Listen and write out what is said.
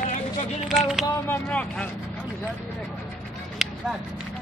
عقبك قالوا ممنوع.